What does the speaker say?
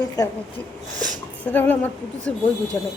Share করছি, সেটা হলো আমার পুটুসের বই গোছানো।